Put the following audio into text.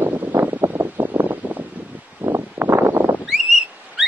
(no speech)